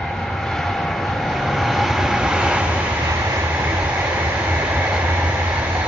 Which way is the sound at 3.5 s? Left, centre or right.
Right.